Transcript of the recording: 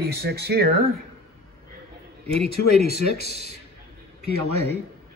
86 here, 8286 PLA.